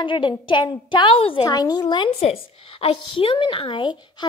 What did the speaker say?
310,000 tiny lenses. A human eye has